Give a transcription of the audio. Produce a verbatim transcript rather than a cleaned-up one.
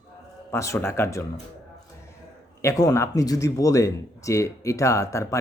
পাঁচশো টাকার জন্য। এখন আপনি যদি বলেন যে এটা তার।